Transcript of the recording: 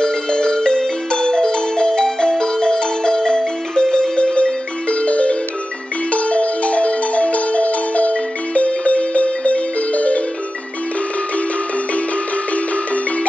(no speech)